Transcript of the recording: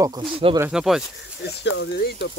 Kokos. Dobre, no poď. Ešte, to.